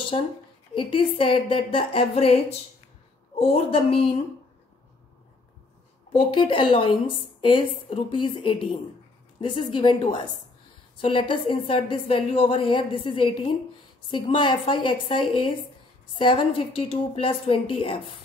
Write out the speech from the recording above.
It is said that the average or the mean pocket allowance is rupees 18. This is given to us. So let us insert this value over here. This is 18. Sigma Fi Xi is 752 plus 20F.